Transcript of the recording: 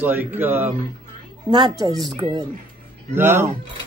Like, Not as good. No?